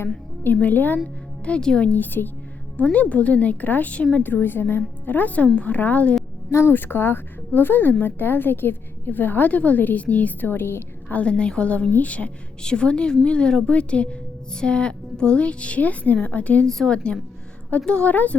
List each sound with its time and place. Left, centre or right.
0.4 s a woman's voice: left
1.5 s a woman's voice: centre
1.9 s a woman's voice: left
4.2 s a woman's voice: left
6.5 s a woman's voice: left
6.7 s a woman's voice: left
10.5 s a woman's voice: left
11.1 s a woman's voice: left
16.6 s a woman's voice: centre
18.1 s a woman's voice: left